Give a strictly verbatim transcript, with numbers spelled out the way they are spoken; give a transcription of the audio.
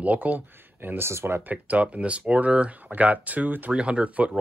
Local, and this is what I picked up in this order. I got two three hundred foot